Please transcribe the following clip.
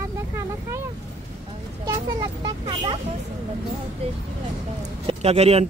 आपने खाना खाया? कैसा लगता है खाना? बहुत टेस्टी लगता है। क्या कह रही है?